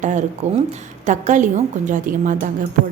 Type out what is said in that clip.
இருக்கும். தக்காளியும் கொஞ்சம் அதிகமாக தாங்க போட.